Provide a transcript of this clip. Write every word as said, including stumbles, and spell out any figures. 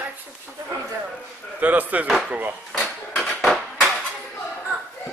Jak się przyda wideo. Teraz ty zrób, Kuba.